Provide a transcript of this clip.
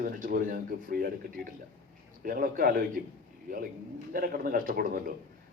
Minute പോലും ഞങ്ങൾക്ക് free ആയിട്ട് കിട്ടിയിട്ടില്ല. ഞങ്ങളൊക്കെ ആലോചിക്കും, ഇയാൾ ഇങ്ങനെ കിടന്ന് കഷ്ടപ്പെടുന്നല്ലോ.